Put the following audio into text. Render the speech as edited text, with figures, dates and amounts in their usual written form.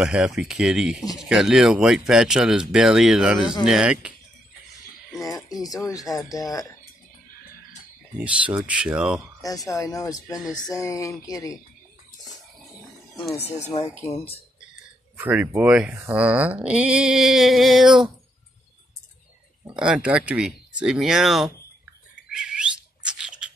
A happy kitty. He's got a little white patch on his belly and on his neck. Yeah, he's always had that. He's so chill. That's how I know it's been the same kitty. And it's his markings. Pretty boy, huh? Ew. Come on, talk to me. Say meow.